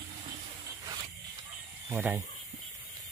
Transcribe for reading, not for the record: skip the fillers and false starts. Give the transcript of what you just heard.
Qua đây.